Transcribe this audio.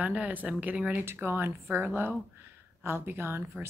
As I'm getting ready to go on furlough. I'll be gone for